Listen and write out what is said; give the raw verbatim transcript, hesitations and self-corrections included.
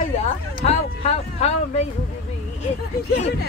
How, how, how amazing would it be if, if